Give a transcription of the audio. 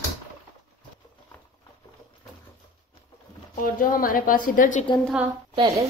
और जो हमारे पास इधर चिकन था पहले।